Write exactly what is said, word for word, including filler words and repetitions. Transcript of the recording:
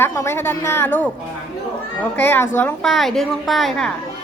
ลักษณ์มาไว้ให้ด้านหน้าลูก โอเคเอาสวมลงไป ดึงลงไปค่ะ